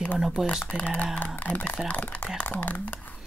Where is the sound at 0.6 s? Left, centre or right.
Left.